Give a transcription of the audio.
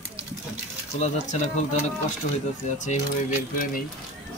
খোলা যাচ্ছে না, খুলতে অনেক কষ্ট হইতেছে। আচ্ছা, এইভাবে বের করে নেই।